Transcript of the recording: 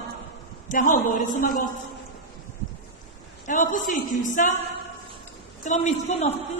Det halvåret som har gått. Jeg var på sykehuset. Det var midt på natten.